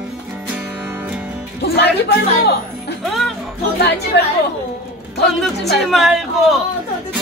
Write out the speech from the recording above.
돈 많이 벌고, 돈 많이 벌고, 더 늙지 말고.